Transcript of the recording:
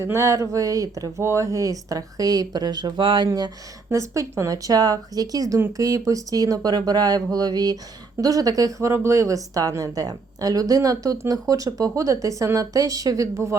Нерви, і тривоги, і страхи, і переживання, не спить по ночах, якісь думки постійно перебирає в голові. Дуже такий хворобливий стан іде. А людина тут не хоче погодитися на те, що відбувається.